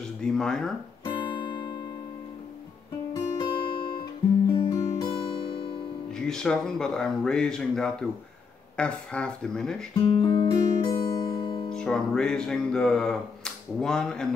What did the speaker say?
Is D minor, G7, but I'm raising that to F half diminished. So I'm raising the 1 and